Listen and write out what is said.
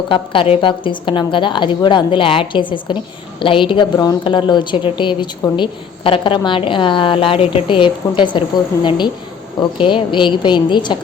Cup కరివేపాకు తీసుకున్నాం కదా, అది కూడా అందులో యాడ్ చేసేసుకుని లైట్గా బ్రౌన్ కలర్లో వచ్చేటట్టు వేయించుకోండి. కరకర లాడేటట్టు వేపుకుంటే సరిపోతుందండి. ఓకే, వేగిపోయింది. చక్కగా.